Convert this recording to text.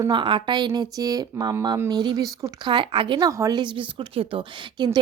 আটা এনেছে, মাম্মা Mary biscuit খায়। আগে না হরলিক্স বিস্কুট খেত, কিন্তু।